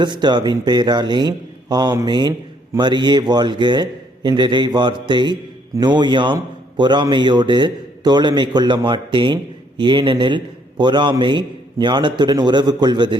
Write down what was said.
கிறிஸ்தாவின் பெயராலே ஆமேன். மரியே வாழ்க என்ற இறை வார்த்தை. நோயாம் பொறாமையோடு தோழமை கொள்ள மாட்டேன், ஏனெனில் பொறாமை ஞானத்துடன் உறவு கொள்வதில்லை.